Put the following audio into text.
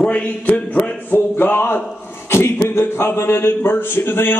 Great and dreadful God, keeping the covenant and mercy to them.